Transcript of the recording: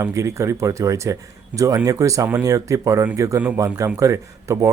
કામગીરી કરવી પડતી હોય છે. જો અન્ય કોઈ સામાન્ય વ્યક્તિ પરવાનગી વગરનું બાંધકામ કરે તો બોર્ડ.